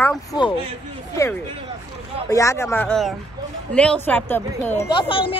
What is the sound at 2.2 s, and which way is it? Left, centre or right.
Speech, centre.